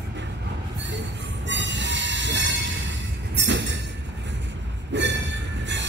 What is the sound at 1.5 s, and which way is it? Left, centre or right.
Train, right.